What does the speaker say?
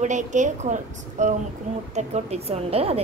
ഇവിടേക്ക് കുറച്ച് മുത്തൊക്കെ ഒട്ടിച്ചുകൊണ്ട്.